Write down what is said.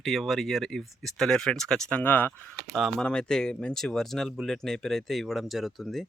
ఎవరు ఇస్తలేరు ఫ్రెండ్స్. ఖచ్చితంగా మనమైతే మంచి ఒరిజినల్ బుల్లెట్ నేపియర్ అయితే ఇవ్వడం జరుగుతుంది.